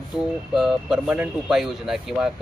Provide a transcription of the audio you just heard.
तो परमनंट उपाययोजना किंवा.